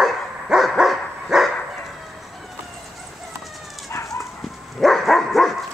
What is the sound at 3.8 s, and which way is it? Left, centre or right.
Dog, left.